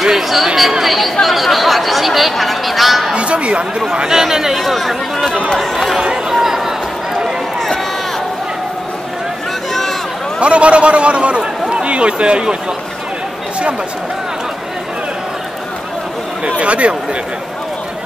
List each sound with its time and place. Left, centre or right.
0.0 s chatter: centre
0.6 s speech: centre
3.2 s a man's voice: right
4.2 s speech: centre
4.6 s speech: centre
5.9 s speech: centre
6.4 s chatter: centre
10.4 s a man's voice: right
16.4 s speech: right